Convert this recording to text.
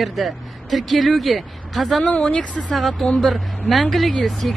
Тіркелуге қазанның 12-сі сағат 11, Мәңгілік ел.